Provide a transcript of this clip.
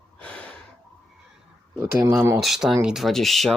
Tutaj mam od sztangi 20.